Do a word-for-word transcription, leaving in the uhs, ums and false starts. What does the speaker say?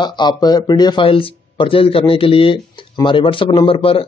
आप P D F files purchase करने के लिए हमारे व्हाट्सएप नंबर पर।